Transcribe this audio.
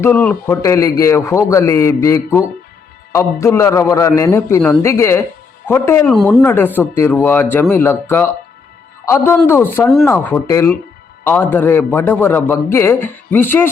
ಅಬ್ದುಲ್ ಹೋಟೆಲಿಗೆ ಹೋಗಲೇಬೇಕು. ಅಬ್ದುಲ್ಲರವರ ನೆನಪಿನೊಂದಿಗೆ ಹೋಟೆಲ್ ಮುನ್ನಡೆಸುತ್ತಿರುವ ಜಮೀಲಕ್ಕ. ಅದೊಂದು ಸಣ್ಣ ಹೋಟೆಲ್, ಆದರೆ ಬಡವರ ಬಗ್ಗೆ ವಿಶೇಷ.